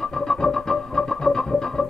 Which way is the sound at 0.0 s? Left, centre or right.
Centre.